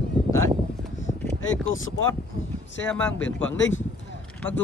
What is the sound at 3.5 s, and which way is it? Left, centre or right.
Speech, left.